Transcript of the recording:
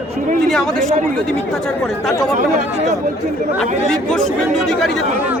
তিনি আমাদের সম্পর্কে যদি মিথ্যাচার করেন, তার জবাবটা আমাদের দিতে হবে। আর দিলীপ ঘোষ, শুভেন্দু অধিকারী, দেখুন।